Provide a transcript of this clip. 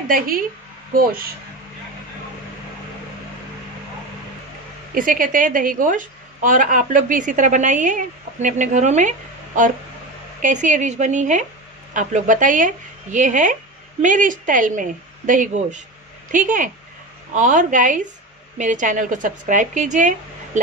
दही गोश्त, इसे कहते हैं दही गोश्त। और आप लोग भी इसी तरह बनाइए अपने अपने घरों में। और कैसी ये डिश बनी है आप लोग बताइए। ये है मेरी स्टाइल में दही गोश्त, ठीक है। और गाइस मेरे चैनल को सब्सक्राइब कीजिए।